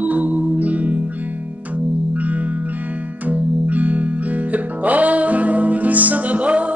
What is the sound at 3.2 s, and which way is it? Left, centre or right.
Music, right.